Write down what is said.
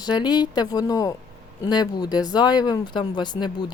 Жалійте, воно не буде зайвим, там у вас не буде.